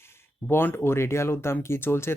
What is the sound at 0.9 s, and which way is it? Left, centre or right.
Speech, left.